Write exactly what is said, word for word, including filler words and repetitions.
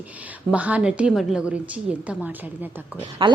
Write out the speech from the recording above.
మహానటీమణుల గురించి ఎంత మాట్లాడినా తక్కువే. అలా.